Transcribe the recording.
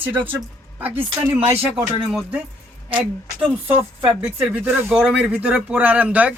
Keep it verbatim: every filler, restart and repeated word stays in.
সেটা হচ্ছে পাকিস্তানি মাইশা কটনের মধ্যে, একদম সফট ফ্যাব্রিক্সের ভিতরে, গরমের ভিতরে পরে আরামদায়ক।